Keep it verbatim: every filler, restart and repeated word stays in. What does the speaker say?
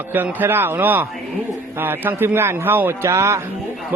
เครื่องไทยลาวเนาะ อ่าทางทีมงานเฮาจะ